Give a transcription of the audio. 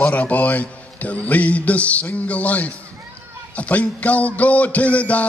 For a boy to lead a single life. I think I'll go to the